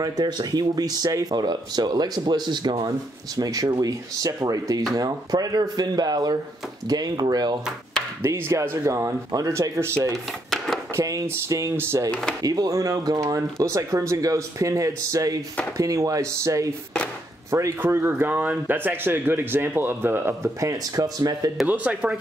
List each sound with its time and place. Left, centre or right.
0.0 s speech: right
3.3 s speech: right
8.2 s speech: right
12.1 s speech: centre
12.4 s speech: right
17.8 s speech: right
20.6 s speech: right
21.6 s speech: centre